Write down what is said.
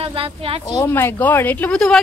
O my God, એટલું બધું.